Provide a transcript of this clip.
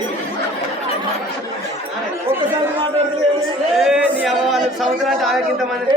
ఒక్కసారి మాట్లాడలేదు. ఏ నీ అవ్వ వాళ్ళు సముద్రం అంటే ఆగకింత మంది.